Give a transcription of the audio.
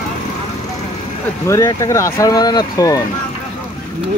ধরে একটা করে আষাঢ় মারে না থন।